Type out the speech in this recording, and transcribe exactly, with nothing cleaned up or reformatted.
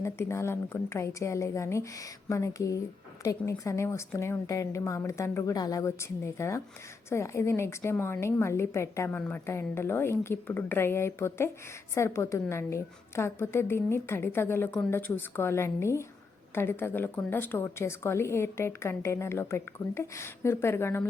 తినాలనుకుని try చేయాలి కానీ మనకి టెక్నిక్స్ అనేవి వస్తూనే ఉంటాయండి. మామిడి తండ్రి కూడా అలాగొచ్చింది కదా. సో ఇది next day morning మళ్ళీ పెట్టామన్నమాట ఎండలో. ఇంక ఇప్పుడు డ్రై అయిపోతే సరిపోతుందండి. కాకపోతే దీన్ని తడి తగలకుండా చూసుకోవాలండి. తడి తగలకుండా స్టోర్ చేసుకోవాలి. ఎయిర్ టైట్ కంటైనర్లో పెట్టుకుంటే మీరు పెరుగన్నంలో.